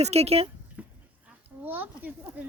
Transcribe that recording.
Скільки? Хлопці.